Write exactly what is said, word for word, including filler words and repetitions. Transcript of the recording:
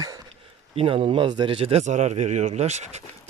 İnanılmaz derecede zarar veriyorlar.